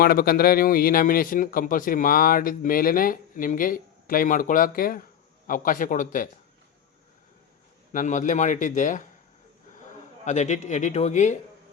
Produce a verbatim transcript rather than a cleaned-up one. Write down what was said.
ಮಾಡಬೇಕಂದ್ರೆ ನೀವು ಈ ನಾಮಿನೇಷನ್ ಕಂಪಲ್ಸರಿ ಮಾಡಿದ ಮೇಲೇ ನಿಮಗೆ ಕ್ಲೈಮ್ ಮಾಡ್ಕೊಳ್ಳೋಕ್ಕೆ ಅವಕಾಶ ಕೊಡುತ್ತೆ. ನಾನು ಮೊದಲೇ ಮಾಡಿಟ್ಟಿದ್ದೆ. ಅದು ಎಡಿಟ್ ಎಡಿಟ್ ಹೋಗಿ.